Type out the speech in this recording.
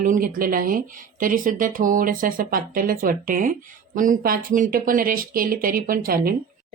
घेतलेलं आहे, तरीसुद्धा थोडंसं असं पातळच वाटते, म्हणून 5 मिनटं पण रेस्ट केली तरी पण चालेल.